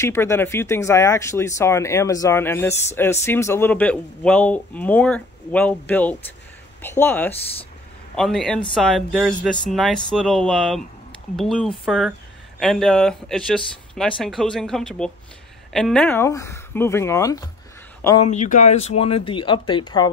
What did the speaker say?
Cheaper than a few things I actually saw on Amazon, and this seems a little bit more well built. Plus, on the inside, there's this nice little blue fur, and it's just nice and cozy and comfortable. And now, moving on, you guys wanted the update probably.